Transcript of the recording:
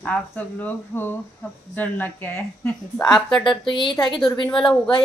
आप सब लोग हो, अब डरना क्या है। तो आपका डर तो यही था कि दूरबीन वाला होगा।